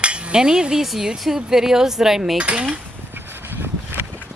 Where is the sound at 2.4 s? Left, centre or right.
Right.